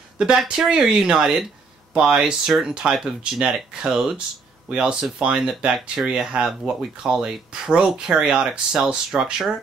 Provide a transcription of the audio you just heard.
The bacteria are united by certain type of genetic codes. We also find that bacteria have what we call a prokaryotic cell structure.